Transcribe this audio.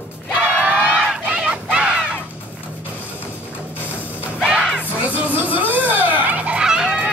それそれそれそれ。